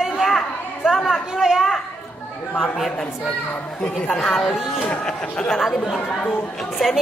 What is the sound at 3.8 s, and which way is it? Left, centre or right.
Speech, left.